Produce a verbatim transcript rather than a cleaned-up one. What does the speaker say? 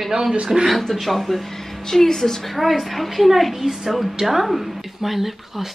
Now I'm just gonna melt the chocolate. Jesus Christ, how can I be so dumb? If my lip gloss